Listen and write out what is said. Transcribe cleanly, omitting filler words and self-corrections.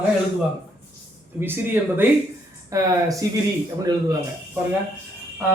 எழுதுவாங்க. விசிறி என்பதை சிவிரி அப்படின்னு எழுதுவாங்க. பாருங்க.